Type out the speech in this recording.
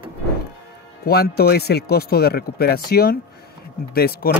¿Cuánto es el costo de recuperación? Desconozco.